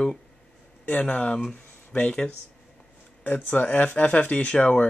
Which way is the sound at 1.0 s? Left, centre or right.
Left.